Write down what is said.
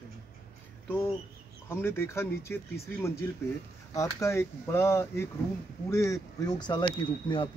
तो हमने देखा नीचे तीसरी मंजिल पे आपका एक बड़ा एक रूम पूरे प्रयोगशाला के रूप में आप।